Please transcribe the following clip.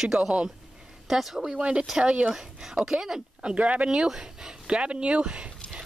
Should go home. That's what we wanted to tell you. Okay then, I'm grabbing you. Grabbing you.